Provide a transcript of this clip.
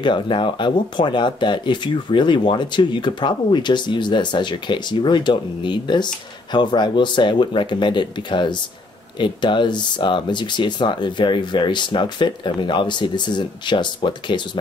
Go. Now, I will point out that if you really wanted to, you could probably just use this as your case. You really don't need this. However, I will say I wouldn't recommend it because it does, as you can see, it's not a very, very snug fit. I mean, obviously, this isn't just what the case was meant.